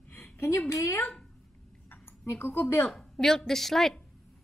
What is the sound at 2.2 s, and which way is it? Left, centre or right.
Speech, left.